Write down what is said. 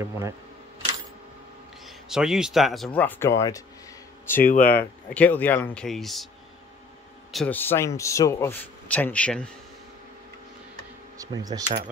Didn't want it. So I used that as a rough guide to get all the Allen keys to the same sort of tension. Let's move this out of